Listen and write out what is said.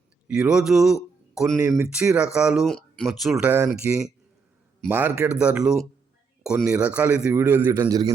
ఈరోజు కొన్ని మిర్చి రకాలు మచ్చుల టయానికి మార్కెట్ ధరలు కొన్ని రకాలైతే వీడియోలు తీయడం జరిగింది.